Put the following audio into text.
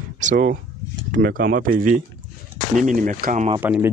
So tumekaa hapa hivi, mimi nimekaa hapa.